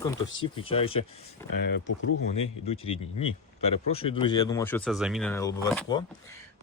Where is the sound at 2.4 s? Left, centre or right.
Centre.